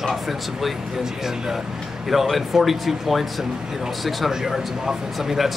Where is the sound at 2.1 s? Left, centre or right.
Centre.